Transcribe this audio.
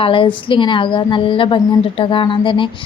കളേഴ്സിൽ ഇങ്ങനെ ആകുക. നല്ല ഭംഗിയുണ്ട് കേട്ടോ കാണാൻ തന്നെ.